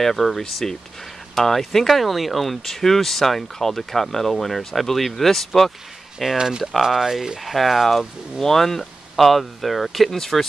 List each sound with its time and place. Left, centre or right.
0.0 s speech: centre
6.3 s speech: right
6.8 s speech: centre
7.4 s speech: centre
8.4 s speech: centre
10.1 s speech: centre